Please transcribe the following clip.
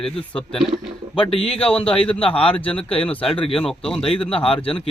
ಹೇಳಿದ್ದು ಸತ್ಯನೇ. ಬಟ್ ಈಗ ಒಂದು 5ರಿಂದ 6 ಜನಕ್ಕೆ ಏನು ಸ್ಯಾಲ್ರಿಗೆ ಏನು ಹೋಗ್ತಾವೆ, ಒಂದು 5ರಿಂದ 6 ಜನಕ್ಕೆ.